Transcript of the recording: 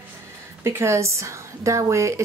because that way